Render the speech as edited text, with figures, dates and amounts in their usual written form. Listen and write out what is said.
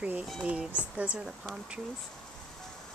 Tree leaves. Those are the palm trees.